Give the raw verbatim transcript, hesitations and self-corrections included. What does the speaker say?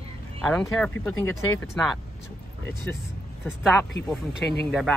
I don't care if people think it's safe, it's not. It's just to stop people from changing their battery.